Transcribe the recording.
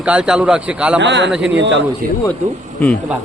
કાલ ચાલુ રાખશે, કાલ અમારે બને છે ને એ ચાલુ છે. એવું હતું.